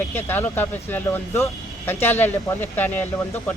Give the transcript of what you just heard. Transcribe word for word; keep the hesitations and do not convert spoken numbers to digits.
ತಾಲೂಕು ಆಫೀಸಿನಲ್ಲಿ ಒಂದು, ಕಂಚಾಲಹಳ್ಳಿ ಪೊಲೀಸ್ ಠಾಣೆಯಲ್ಲಿ ಒಂದು.